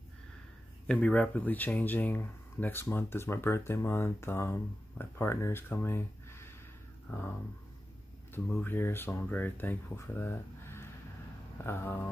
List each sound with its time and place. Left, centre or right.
0.8 s speech: centre; by 6.5 s left
7.1 s a sound: left
8.6 s speech: left